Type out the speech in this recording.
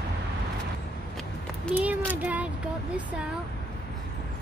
Me and my dad got this out.